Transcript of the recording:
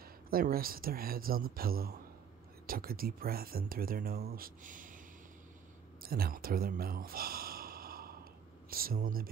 They rested their heads on the pillow. They took a deep breath in through their nose and out through their mouth. Soon they